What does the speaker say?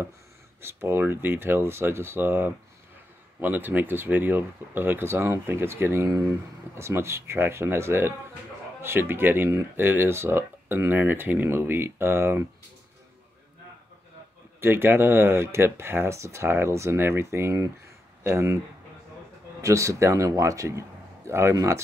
spoiler details. I just wanted to make this video because I don't think it's getting as much traction as it should be getting. It is an entertaining movie. You gotta get past the titles and everything and just sit down and watch it. I'm not